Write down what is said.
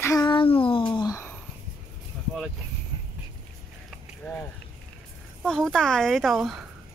灘喎。哇！哇，好大啊呢度！